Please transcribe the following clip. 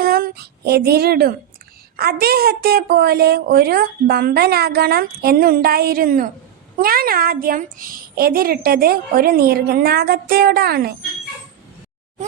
എതിരിടും. അദ്ദേഹത്തെ പോലെ ഒരു വമ്പനാകണം എന്നുണ്ടായിരുന്നു. ഞാൻ ആദ്യം എതിരിട്ടത് ഒരു നീർനാഗത്തോടാണ്.